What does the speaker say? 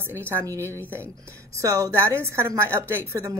Anytime you need anything. So that is kind of my update for the morning.